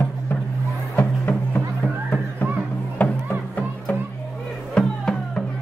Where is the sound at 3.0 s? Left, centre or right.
Left.